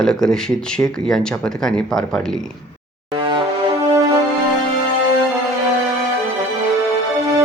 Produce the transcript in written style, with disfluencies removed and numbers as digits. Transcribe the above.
रशीद शेख यांच्या पथकाने पार पाडली.